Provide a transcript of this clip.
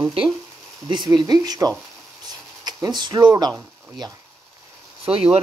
This will be stop, means slow down. Yeah, so your